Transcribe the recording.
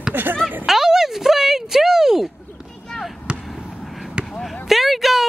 Owen's playing too! There he goes.